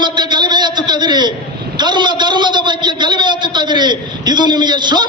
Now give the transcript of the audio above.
ಮಧ್ಯೆ ಗಲಭೆ ಹಚ್ಚುತ್ತಾ ಇದ್ದೀರಿ, ಧರ್ಮ ಧರ್ಮದ ಬಗ್ಗೆ ಗಲಭೆ ಹಚ್ಚುತ್ತಾ ಇದ್ದೀರಿ. ಇದು ನಿಮಗೆ ಶೋಭೆ.